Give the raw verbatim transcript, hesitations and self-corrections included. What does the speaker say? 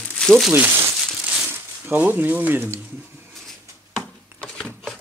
Теплый, холодный и умеренный.